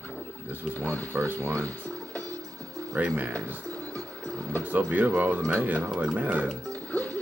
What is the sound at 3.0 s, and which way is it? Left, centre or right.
Speech, right.